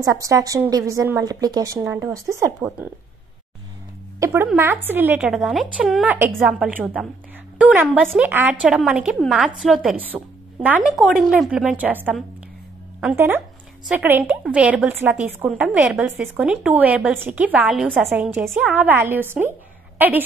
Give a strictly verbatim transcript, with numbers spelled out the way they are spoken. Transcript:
Subtraction, division, multiplication లాంటివి వస్తే సరిపోతుంది. ఇప్పుడు మ్యాథ్స్ రిలేటెడ్గానే చిన్న ఎగ్జాంపుల్ చూద్దాం. టూ నెంబర్స్ని యాడ్ చేయడం మనకి మ్యాథ్స్లో తెలుసు, దాన్ని కోడింగ్లో ఇంప్లిమెంట్ చేస్తాం, అంతేనా? సో ఇక్కడ ఏంటి, వేరియబుల్స్లా తీసుకుంటాం. వేరియబుల్స్ తీసుకొని టూ వేరియబుల్స్కి వాల్యూస్ అసైన్ చేసి ఆ వాల్యూస్ని అడిషన్.